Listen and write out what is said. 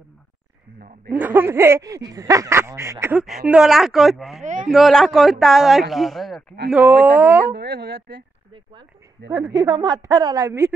No, No, hombre. No la has contado aquí. No. Cuando iba a matar a la Mirna.